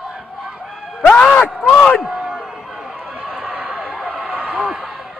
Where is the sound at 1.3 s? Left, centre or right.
Left.